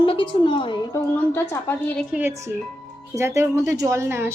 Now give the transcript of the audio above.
অন্য কিছু নয়, এটা উনুনটা চাপা দিয়ে রেখে গেছি যাতে ওর মধ্যে জল না।